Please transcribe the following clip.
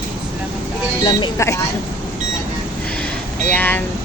Lami kaayo. Ayan.